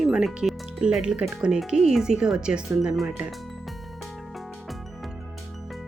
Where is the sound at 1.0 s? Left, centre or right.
Right.